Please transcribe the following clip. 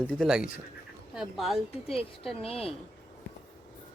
বালতিতে লাগিয়েছে। হ্যাঁ, বালতিতে এক্সট্রা নেই।